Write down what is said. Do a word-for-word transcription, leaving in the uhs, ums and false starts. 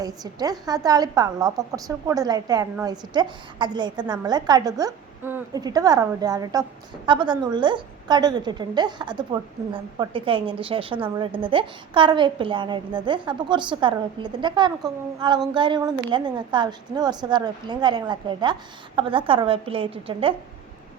ഒഴിച്ചിട്ട്, ആ താളിപ്പാണല്ലോ, അപ്പോൾ കുറച്ച് കൂടുതലായിട്ട് എണ്ണ ഒഴിച്ചിട്ട് അതിലേക്ക് നമ്മൾ കടുക് ഇട്ടിട്ട് വറവിടുകയാണ് കേട്ടോ. അപ്പോൾ നുള്ള് കടുക് ഇട്ടിട്ടുണ്ട്. അത് പൊട്ടി പൊട്ടിക്കഴിഞ്ഞതിന് ശേഷം നമ്മൾ ഇടുന്നത് കറിവേപ്പിലയാണ് ഇടുന്നത്. അപ്പോൾ കുറച്ച് കറിവേപ്പില, ഇതിന്റെ കണക്കും അളവും കാര്യങ്ങളൊന്നുമില്ല, നിങ്ങൾക്ക് ആവശ്യത്തിന് കുറച്ച് കറിവേപ്പിലയും കാര്യങ്ങളൊക്കെ ഇടുക. അപ്പോൾ ഇതാ കറിവേപ്പില ഇട്ടിട്ടുണ്ട്.